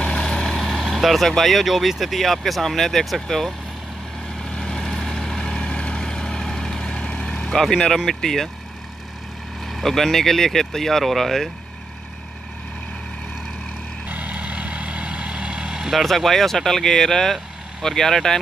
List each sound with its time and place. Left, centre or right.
0.0 s vehicle: centre
0.7 s speech: centre
4.4 s vehicle: centre
5.6 s vehicle: left
7.0 s vehicle: left
7.4 s speech: centre
9.7 s speech: centre
14.0 s vehicle: right
15.9 s speech: centre